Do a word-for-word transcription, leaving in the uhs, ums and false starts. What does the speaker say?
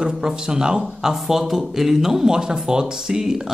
Profissional, a foto, ele não mostra a foto. Se